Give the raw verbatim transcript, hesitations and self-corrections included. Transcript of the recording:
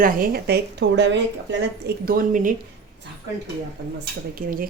आहे. आता एक थोडा वेळ आपल्याला एक दोन मिनिट झाकण ठेवूया आपण मस्तपैकी, म्हणजे.